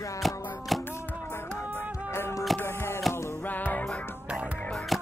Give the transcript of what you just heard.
And move your head all around.